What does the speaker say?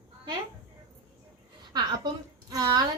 അപ്പം ആളെ.